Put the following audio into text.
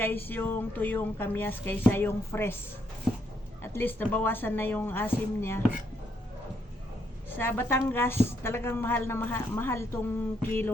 Guys, yung tuyong kamyas kaysa yung fresh. At least nabawasan na yung asim niya. Sa Batangas, talagang mahal na mahal, mahal tong kilo.